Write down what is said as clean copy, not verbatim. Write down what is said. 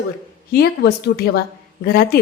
ही एक वस्तू ठेवा. घरातील.